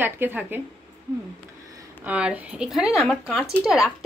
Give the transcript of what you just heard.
আটকে থাকে। আর এখানে না আমার কাঁচিটা রাখতে